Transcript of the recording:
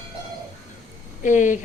এই।